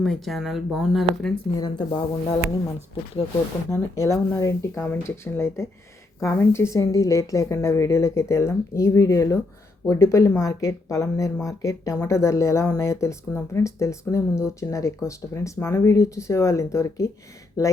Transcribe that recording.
My channel. బాగున్నారా friends? మీరంతా బాగుండాలని మనస్ఫూర్తిగా కోరుకుంటున్నాను. ఎలా ఉన్నారేంటి కామెంట్ సెక్షన్లో అయితే కామెంట్ చేసేయండి. లేట్ లేకుండా వీడియోలోకి అయితే వెళ్దాం. ఈ వీడియోలో వడ్డిపల్లి మార్కెట్, పలమనేరు మార్కెట్ టమాటా ధరలు ఎలా ఉన్నాయో తెలుసుకుందాం ఫ్రెండ్స్. తెలుసుకునే ముందు చిన్న రిక్వెస్ట్ ఫ్రెండ్స్, మన వీడియో చూసే వాళ్ళు ఇంతవరకు లైక్